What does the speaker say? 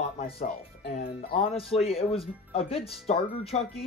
Myself, and honestly, it was a good starter Chucky.